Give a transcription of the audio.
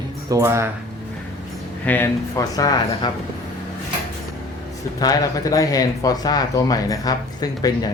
ตัว แฮนด์ Forza นะครับ สุดท้ายเราก็จะได้แฮนด์ Forza ตัวใหม่นะครับ ซึ่งเป็นอย่าง